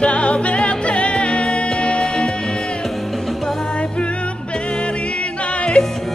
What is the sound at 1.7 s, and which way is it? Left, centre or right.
Music, left.